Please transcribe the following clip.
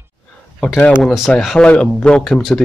Okay, I want to say hello and welcome to